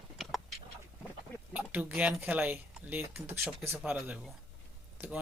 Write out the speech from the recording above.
একটু জ্ঞান খেলাই কিন্তু সবকিছু পারা যাবে। তো।